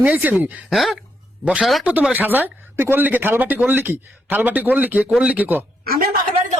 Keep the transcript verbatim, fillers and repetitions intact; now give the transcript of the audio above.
নিয়েছে নি? হ্যাঁ, বসায় রাখবো তোমার সাজায়। তুই করলি কি? থালবাটি করলি কি? থালবাটি করলি কি? করলি কি ক? আমি বাপের বাড়ি।